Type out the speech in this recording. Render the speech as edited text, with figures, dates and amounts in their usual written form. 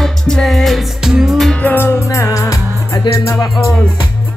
Place to go now. I didn't have a own.